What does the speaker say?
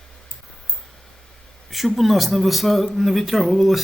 Щоб у нас не витягувалося.